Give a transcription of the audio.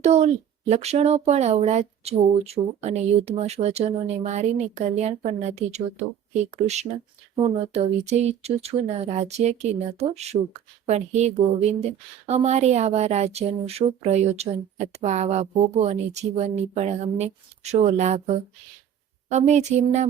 તો લક્ષણો પણ અવળા જ જોઉં છું અને યુદ્ધમાં સ્વજનોને મારીને કલ્યાણ પણ નથી જોતો. હે કૃષ્ણ, હું ન તો વિજય ઈચ્છું છું, ન રાજ્ય કે ન તો સુખ. પણ હે ગોવિંદ, અમારે આવા રાજ્યનું શું પ્રયોજન અથવા આવા ભોગો અને જીવનની પણ અમને શો લાભ? અમે જેમના